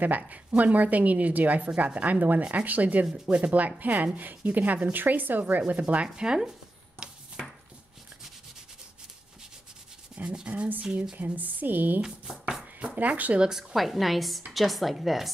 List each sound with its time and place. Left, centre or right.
0.3 s speech: right
6.1 s speech: centre
10.2 s speech: right
11.3 s speech: right
12.0 s speech: centre
12.8 s speech: right
13.5 s a woman's voice: centre